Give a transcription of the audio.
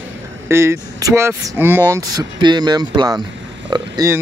A 12-month payment plan in.